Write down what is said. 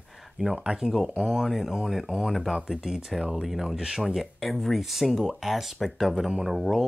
You know, I can go on and on and on about the detail, you know, and just showing you every single aspect of it. I'm gonna roll.